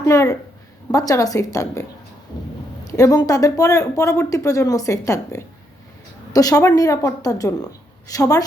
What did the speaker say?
আপনার বাচ্চারা সেফ থাকবে এবং তাদের পরবর্তী প্রজন্ম সেফ থাকবে। তো সবার নিরাপত্তার জন্য, সবার।